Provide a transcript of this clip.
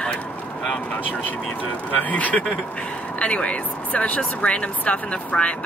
Like, I'm not sure she needs it. Anyways, so it's just random stuff in the front.